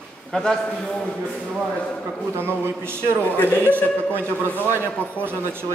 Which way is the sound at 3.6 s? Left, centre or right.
Right.